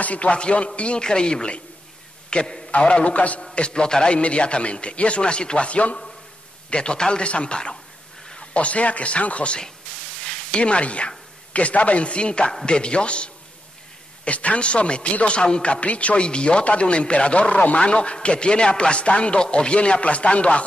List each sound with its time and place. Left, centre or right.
0.0 s a man's voice: left
3.5 s a man's voice: left